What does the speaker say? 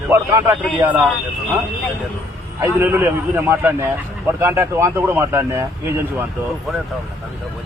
వాడు కాంట్రాక్టర్ చేయాలా? 5 నెలలు ఇప్పుడు నేను మాట్లాడినా, వాడు కాంట్రాక్టర్ వాంతో కూడా మాట్లాడినా, ఏజెన్సీ వాంతో.